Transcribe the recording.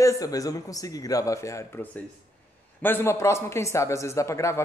Mas eu não consegui gravar a Ferrari pra vocês. Mas numa próxima, quem sabe, às vezes dá pra gravar.